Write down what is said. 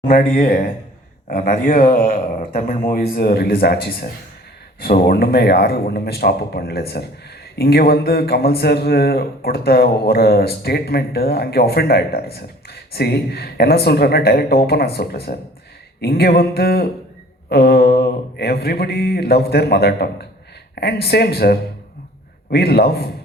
முன்னாடியே நிறைய Tamil movies release ஆச்சு சார். ஸோ ஒன்றுமே யாரும் ஒன்றுமே ஸ்டாப்பு பண்ணல சார். இங்கே வந்து கமல் சார் கொடுத்த ஒரு ஸ்டேட்மெண்ட்டு அங்கே ஒஃபெண்ட் ஆகிட்டார் சார். சி, என்ன சொல்கிறேன்னா, டைரக்ட் ஓப்பனாக சொல்கிறேன் சார். இங்கே வந்து everybody love their mother tongue, and same, sir, we love.